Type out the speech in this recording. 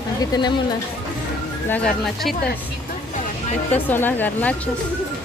Aquí tenemos las garnachitas. Estas son las garnachas.